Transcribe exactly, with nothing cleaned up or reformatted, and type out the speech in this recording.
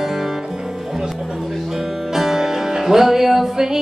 Well, your face.